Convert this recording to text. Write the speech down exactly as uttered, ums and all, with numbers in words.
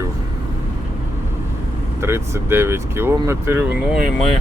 тридцять дев'ять кілометрів. Ну і ми.